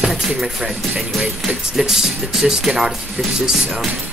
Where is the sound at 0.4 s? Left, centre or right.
Centre.